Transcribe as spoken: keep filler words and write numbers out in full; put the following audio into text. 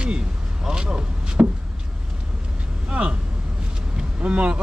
I don't know. Huh. I'm on.